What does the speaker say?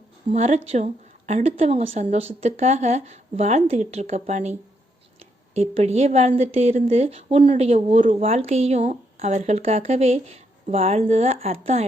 மறைச்சும் அடுத்தவங்க சந்தோஷத்துக்காக வாழ்ந்துகிட்டு இருக்கப்பா நீ. இப்படியே வாழ்ந்துட்டு இருந்து உன்னுடைய ஒரு வாழ்க்கையும் அவர்களுக்காகவே வாழ்ந்ததா அர்த்தம்.